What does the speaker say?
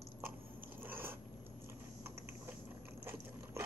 (no speech)